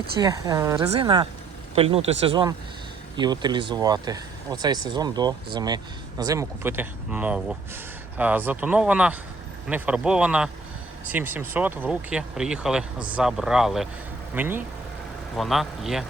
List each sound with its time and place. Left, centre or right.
0.2 s speech: centre